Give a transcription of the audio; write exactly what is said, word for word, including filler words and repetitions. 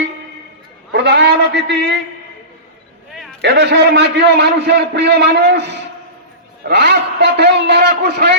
প্রধান অতিথি, এদেশের মাটি ও মানুষের প্রিয় মানুষ, রাজপথের লড়াকু।